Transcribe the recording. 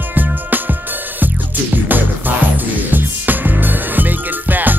Take me where the vibe is. Make it fat.